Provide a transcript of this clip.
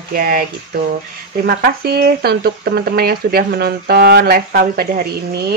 Gitu. Terima kasih untuk teman-teman yang sudah menonton live kami pada hari ini.